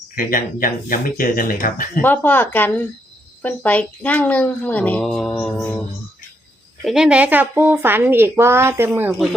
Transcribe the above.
คือยังไม่เจอกันเลยครับ บ่พ้อกัน เพิ่นไปทางหนึ่งมื้อนี้ อ๋อ เป็นจังไดค่ะ ปู่ฝันอีกบ่แต่มื้อพุ่น